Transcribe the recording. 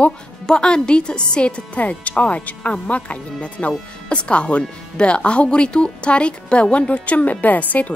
በአንዲት ሴት ተጫዋች አማካኝነት ነው። እስካሁን በአህጉሪቱ ታሪክ በወንዶችም በሴቶች።